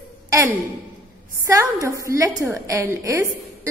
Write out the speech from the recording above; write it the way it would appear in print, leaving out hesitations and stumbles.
L. Sound of letter L is.